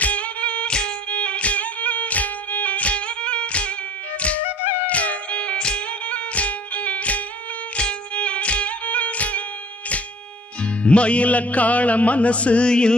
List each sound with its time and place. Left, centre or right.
0.0 s music: left
4.5 s music: right
4.8 s music: left
10.6 s music: left